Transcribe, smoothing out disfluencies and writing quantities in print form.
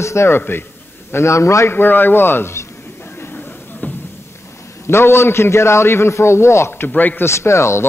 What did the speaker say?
Therapy. And I'm right where I was. No one can get out even for a walk to break the spell.